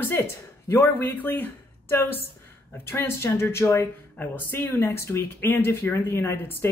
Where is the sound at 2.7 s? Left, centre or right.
Left.